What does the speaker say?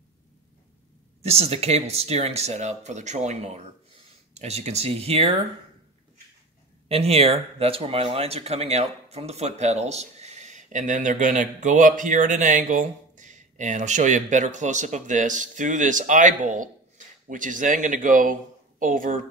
This is the cable steering setup for the trolling motor. As you can see here and here, that's where my lines are coming out from the foot pedals. And then they're going to go up here at an angle, and I'll show you a better close-up of this, through this eyebolt, which is then going to go over